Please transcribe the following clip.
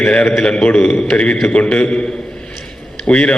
இந்த நேரத்தில் அன்போடு தெரிவித்துக் கொண்டு, உயிர்.